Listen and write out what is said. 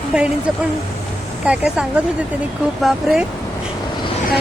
बहिणींचं पण काय काय सांगत होते त्यांनी खूप, बापरे.